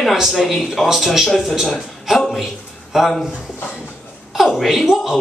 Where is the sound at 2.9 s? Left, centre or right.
Centre.